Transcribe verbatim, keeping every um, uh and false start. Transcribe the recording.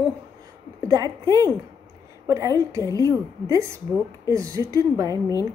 That thing. But I will tell you, this book is written by main.